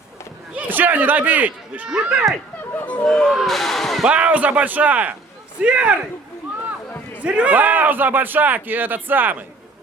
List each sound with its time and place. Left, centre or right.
0.5 s a man's voice: right
2.7 s speech: left
3.0 s speech: centre
4.0 s a man's voice: centre
7.2 s a man's voice: centre